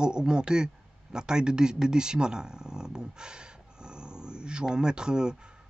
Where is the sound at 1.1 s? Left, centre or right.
Centre.